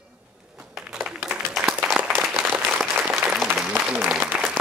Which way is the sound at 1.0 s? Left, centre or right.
Centre.